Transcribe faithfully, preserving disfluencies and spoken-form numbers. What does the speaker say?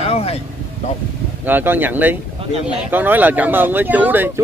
Rồi con nhận đi. Con nói lời cảm ơn với chú đi. Chú.